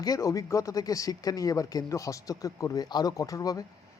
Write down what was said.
আগের অভিজ্ঞতা থেকে শিক্ষা নিয়ে এবার কেন্দ্র হস্তক্ষেপ করবে আরও কঠোরভাবে।